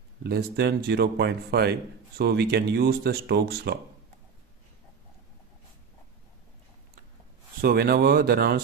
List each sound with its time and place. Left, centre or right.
0.2 s a man's voice: right
7.6 s a man's voice: right